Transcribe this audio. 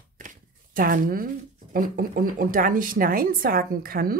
dann und da nicht Nein sagen kann.